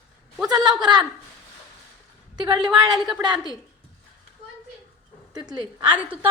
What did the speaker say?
उचल लवकर, आण तिकडली वाळलेली कपडे आण ती तिथली आधी तू.